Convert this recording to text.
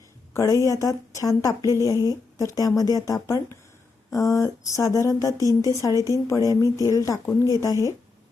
कढई आता छान तापलेली आहे, तर त्यामध्ये आता आपण साधारणतः 3 ते 3.5 पळ्या मी तेल टाकून घेत आहे.